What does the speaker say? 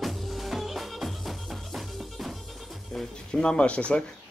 Evet, kimden başlasak?